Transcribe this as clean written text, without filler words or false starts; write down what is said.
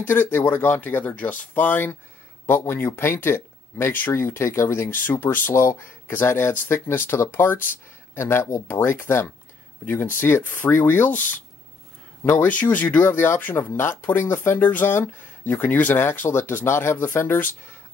It, they would have gone together just fine. But when you paint it, make sure you take everything super slow, because that adds thickness to the parts and that will break them. But you can see it freewheels. No issues. You do have the option of not putting the fenders on. You can use an axle that does not have the fenders.